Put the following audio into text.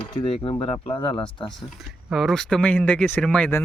तिथं एक नंबर आपला झाला असता असं. रुस्तम हिंद केसरी मैदान.